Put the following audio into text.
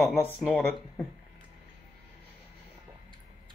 Not snort it.